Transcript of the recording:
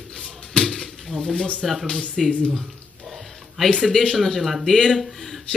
Ó, vou mostrar pra vocês, ó. Aí você deixa na geladeira.